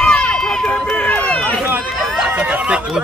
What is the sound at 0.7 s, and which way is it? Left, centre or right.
Run, left.